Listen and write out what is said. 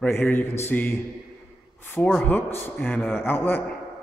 Right here you can see 4 hooks and an outlet.